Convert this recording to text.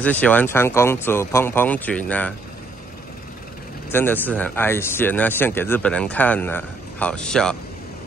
是喜欢穿公主蓬蓬裙啊，真的是很爱现啊，现给日本人看啊，好笑。